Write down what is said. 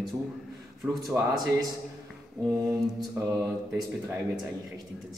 Zufluchtsoase ist. Und das betreibe ich jetzt eigentlich recht intensiv.